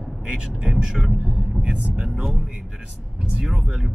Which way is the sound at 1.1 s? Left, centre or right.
Right.